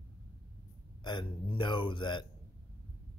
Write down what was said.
And know that